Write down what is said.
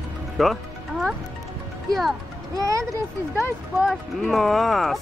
Show? Aham. Aqui, ó. E entre esses dois postes. Nossa.